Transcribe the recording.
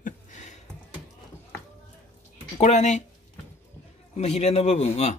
これはね、このヒレの部分は。